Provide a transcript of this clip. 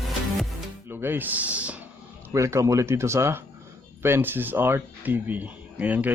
Hello guys, welcome ulit dito sa Fences Art TV. Ngayon guys,